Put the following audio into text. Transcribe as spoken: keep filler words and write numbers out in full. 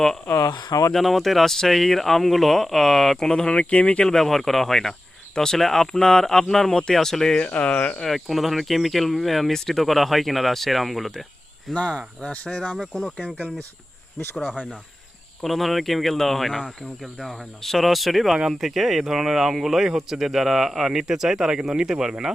আহ, আমার জানা মতে রাজশাহীর আমগুলো আহ, কোনো ধরনের কেমিক্যাল ব্যবহার করা হয় না। তো আসলে আপনার আপনার মতে আসলে আহ, আহ, কোনো ধরনের কেমিক্যাল মিশ্রিত করা হয় কিনা রাজশাহীর আমগুলোতে? না, রাজশাহীর আমে কোনো chemical miss miss করা হয় না। কোনো ধরনের কেমিক্যাল দেওয়া হয় না? না, কেমিক্যাল দেওয়া হয় না। সরাসরি বাগান থেকে এই ধরনের আমগুলোই হচ্ছে যে যারা আহ, নিতে চায় তারা কিন্তু নিতে পারবে না।